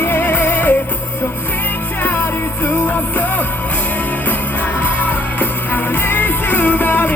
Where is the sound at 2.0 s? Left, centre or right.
Left.